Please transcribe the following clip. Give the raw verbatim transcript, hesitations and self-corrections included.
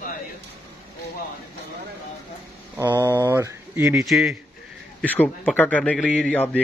और ये नीचे इसको पक्का करने के लिए आप देख।